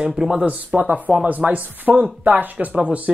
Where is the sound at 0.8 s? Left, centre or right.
Right.